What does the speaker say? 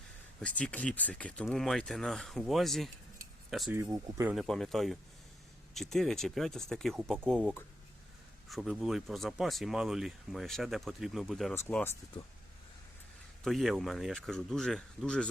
Ось ці кліпсики. Тому майте на увазі. Я собі був купив, не пам'ятаю, 4 чи 5 ось таких упаковок, щоб було і про запас, і мало ли, може, ще де потрібно буде розкласти, то є у мене, я ж кажу, дуже, дуже.